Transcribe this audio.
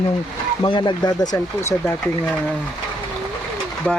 Yung mga nagdadasal po sa dating.